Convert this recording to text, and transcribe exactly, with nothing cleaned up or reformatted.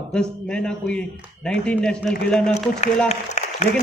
दस मैं ना कोई नाइनटीन नेशनल खेला ना कुछ खेला, लेकिन।